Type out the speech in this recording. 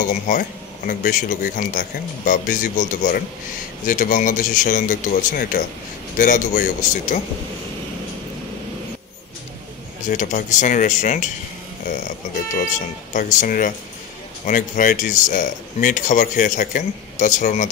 হয়, অনেক বেশি লোক এখানে থাকেন বা বিজি বলতে পারেন। যেটা বাংলাদেশের সেলুন দেখতে পাচ্ছেন, এটা দেরা দুবাই অবস্থিত। যেটা পাকিস্তানি রেস্টুরেন্ট, আপনারা দেখতে পাচ্ছেন পাকিস্তানিরা অনেক ভ্যারাইটিস মিট খাবার খেয়ে থাকেন। তাছাড়া ওনাদের।